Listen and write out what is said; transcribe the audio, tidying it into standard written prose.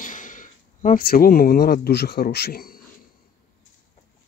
А в цілому виноград дуже хороший.